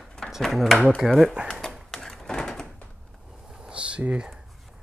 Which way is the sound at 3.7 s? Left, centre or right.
Right.